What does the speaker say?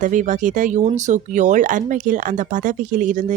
பதவி வகித்த யூன் சுக் யோல் அண்மையில் அந்த பதவியில் இருந்து